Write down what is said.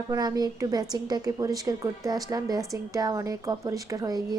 তারপর আমি একটু ব্যাচিংটাকে পরিষ্কার করতে আসলাম। ব্যাচিংটা অনেক অপরিষ্কার হয়ে গিয়ে।